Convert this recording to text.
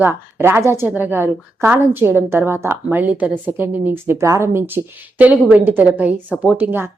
రాజాచంద్ర గారు కాలం చేయడం తర్వాత మళ్ళీ తన సెకండ్ ఇన్నింగ్స్ ని ప్రారంభించి తెలుగు వెండి తెరపై సపోర్టింగ్.